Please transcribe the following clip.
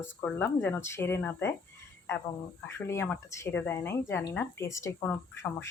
করলাম যেন ছেড়ে না দেয়, এবং আসলেই আমারটা ছেড়ে দেয় নাই। জানি না টেস্টে কোনো সমস্যা।